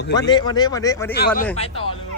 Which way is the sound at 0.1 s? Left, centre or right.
Centre.